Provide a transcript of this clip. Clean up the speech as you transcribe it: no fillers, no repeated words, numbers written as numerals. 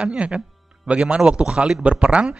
Kan? Bagaimana waktu Khalid berperang,